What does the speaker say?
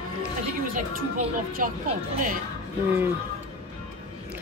I think it was like £2 off jackpot, wasn't it?